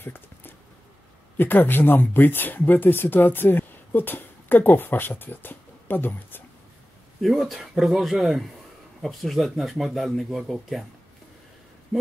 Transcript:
И как же нам быть в этой ситуации? Вот каков ваш ответ? Подумайте. И вот продолжаем обсуждать наш модальный глагол can. Мы